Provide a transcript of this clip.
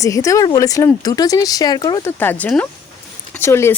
যেহেতু এবার বলেছিলাম দুটো জিনিস শেয়ার করবো, তো তার জন্য চলে।